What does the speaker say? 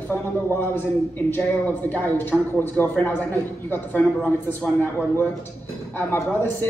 Phone number while I was in jail of the guy who was trying to call his girlfriend. I was like, no, you got the phone number wrong. It's this one. That one worked. My brother said.